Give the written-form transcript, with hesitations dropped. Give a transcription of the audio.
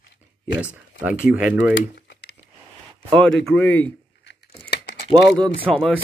Yes, thank you, Henry. I'd agree. Well done, Thomas.